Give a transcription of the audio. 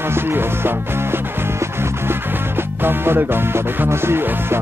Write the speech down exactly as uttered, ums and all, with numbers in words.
しいおっさん。頑張れ頑張れ悲しいおっさん。